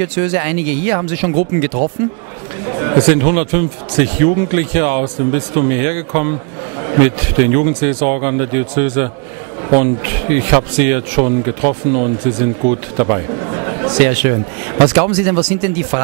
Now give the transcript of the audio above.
Diözese einige hier. Haben Sie schon Gruppen getroffen? Es sind 150 Jugendliche aus dem Bistum hierher gekommen mit den Jugendseelsorgern der Diözese und ich habe sie jetzt schon getroffen und sie sind gut dabei. Sehr schön. Was glauben Sie denn, was sind denn die Fragen?